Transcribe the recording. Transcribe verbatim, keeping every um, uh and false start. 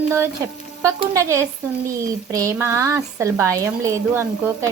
చెప్పకుండా చేస్తుంది ఈ ప్రేమ, అస్సలు భయం లేదు అనుకోకండి.